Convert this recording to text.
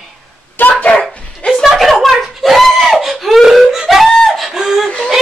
Doctor, it's not gonna work.